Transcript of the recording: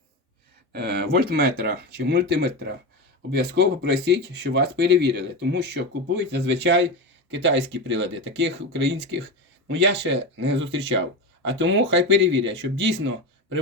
Вольтметра чи мультиметра, обов'язково попросіть, щоб вас перевірили, тому що купують зазвичай китайські прилади, таких українських, ну, я ще не зустрічав. А тому хай перевірять, щоб дійсно.